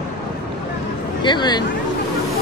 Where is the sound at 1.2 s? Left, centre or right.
Centre.